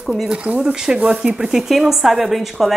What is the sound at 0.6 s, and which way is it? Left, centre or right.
A woman's voice, centre.